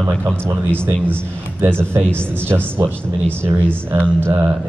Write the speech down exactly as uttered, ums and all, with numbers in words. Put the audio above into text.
I come to one of these things, there's a face that's just watched the miniseries, and uh,